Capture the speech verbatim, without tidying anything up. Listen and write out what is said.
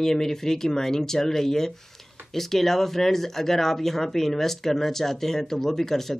ये मेरी फ्री की माइनिंग चल रही है। इसके अलावा फ्रेंड्स अगर आप यहाँ पे इन्वेस्ट करना चाहते हैं तो वो भी कर सकते।